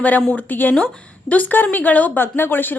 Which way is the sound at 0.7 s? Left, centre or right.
Left.